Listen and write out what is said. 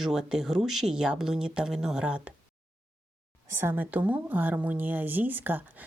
Груші, яблуні та виноград. Саме тому гармонія азійська.